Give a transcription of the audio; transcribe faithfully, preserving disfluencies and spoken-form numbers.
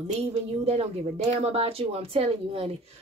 Believe in you. They don't give a damn about you. I'm telling you, honey.